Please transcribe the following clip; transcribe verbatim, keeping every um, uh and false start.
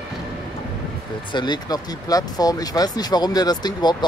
Der zerlegt noch die Plattform. Ich weiß nicht, warum der das Ding überhaupt noch